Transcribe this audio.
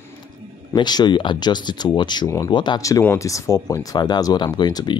Make sure you adjust it to what you want. What I actually want is 4.5. That's what I'm going to be